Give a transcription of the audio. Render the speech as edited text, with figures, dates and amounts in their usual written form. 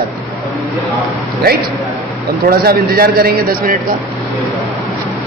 Right. हम थोड़ा सा अब इंतजार करेंगे 10 मिनट का।